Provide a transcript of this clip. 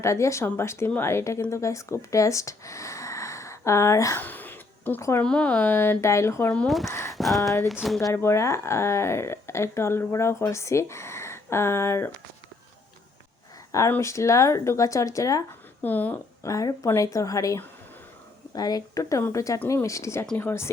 দিয়ে সম্বাস দিব। আর এটা কিন্তু গাইস খুব টেস্ট। আর কর্ম ডাইল কর্ম আর ঝিঙ্গার বড়া আর একটু আলুর বড়াও করছি। আর আর মিষ্টি লাউ ডুগা চরচড়া আর পনির তরকারি আর একটু টমেটো চাটনি, মিষ্টি চাটনি করছি।